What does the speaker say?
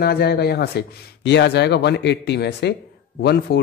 आ जाएगा यहाँ से, ये आ जाएगा 180 में से 140।